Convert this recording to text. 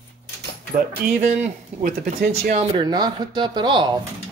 But even with the potentiometer not hooked up at all,